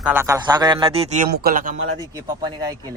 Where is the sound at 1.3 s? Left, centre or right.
Right.